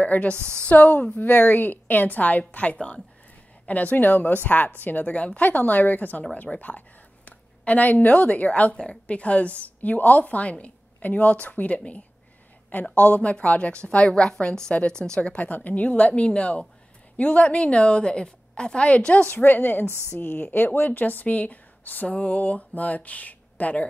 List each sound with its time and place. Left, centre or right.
0.0 s a woman's voice: left
15.3 s a woman's voice: left
19.3 s a woman's voice: left